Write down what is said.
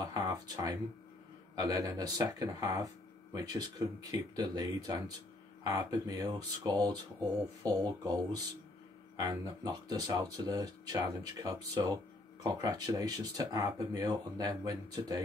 Half time, and then in the second half we just couldn't keep the lead, and Abermule scored all four goals and knocked us out of the Challenge Cup. So congratulations to Abermule on their win today.